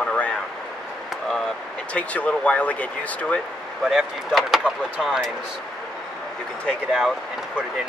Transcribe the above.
Around. It takes you a little while to get used to it, but after you've done it a couple of times, you can take it out and put it in.